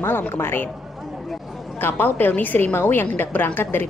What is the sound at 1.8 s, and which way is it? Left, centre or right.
A woman's voice, left.